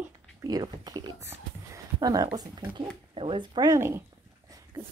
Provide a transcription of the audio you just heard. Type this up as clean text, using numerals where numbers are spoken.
Beautiful kids. Oh no, it wasn't Pinky. It was Brownie. Because